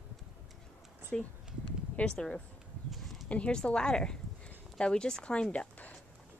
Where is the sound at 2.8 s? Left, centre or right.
Centre.